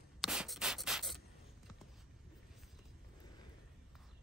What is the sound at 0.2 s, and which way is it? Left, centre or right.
Rub, centre.